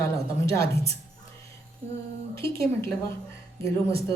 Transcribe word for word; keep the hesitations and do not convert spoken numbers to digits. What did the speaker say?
आला होता, म्हणजे आधीच. ठीक आहे म्हटलं, वा, गेलो मस्त.